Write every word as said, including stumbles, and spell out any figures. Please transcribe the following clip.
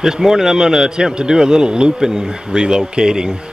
This morning I'm gonna attempt to do a little lupin relocating.